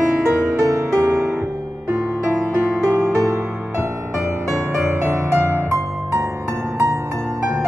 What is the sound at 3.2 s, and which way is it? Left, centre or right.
Music, right.